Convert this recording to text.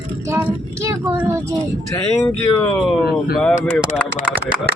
Thank you, Guruji. Thank you. वाह बे वाह, वाह बे वाह।